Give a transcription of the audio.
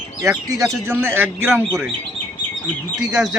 একটি গাছের জন্য 1 গ্রাম করে আমি দুটি গাছ।